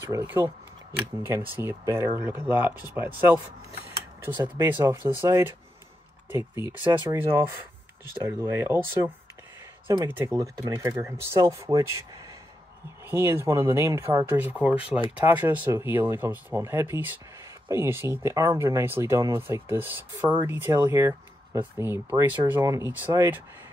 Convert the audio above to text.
It's really cool. You can kind of see it better. Look at that just by itself. Just set the base off to the side. Take the accessories off, just out of the way also. So we can take a look at the minifigure himself, which he is one of the named characters, of course, like Tasha, so he only comes with one headpiece. But you see, the arms are nicely done with like this fur detail here, with the bracers on each side.